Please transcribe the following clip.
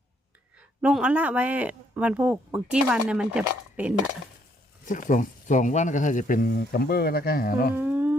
ลุงเอาละไว้วันพูก กี่วันเนี่ยมันจะเป๋นอะ สัก 2 วันก็ถ้าจะเป๋นกำเบ้อแล้วก็หาเนาะ